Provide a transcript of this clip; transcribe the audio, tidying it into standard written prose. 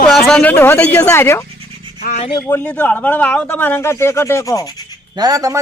પાસાનો ડોહો થઈ ગયો સાર્યો. હા, એની ગોલી તો હળવળવા આવો તમારે અંગા ટેકો ટેકો. ના ના, તમારે.